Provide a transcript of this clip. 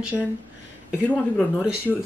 If you don't want people to notice you, if